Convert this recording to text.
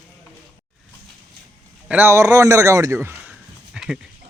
എടാ, അവരുടെ വണ്ടി ഇറക്കാൻ പഠിച്ചു.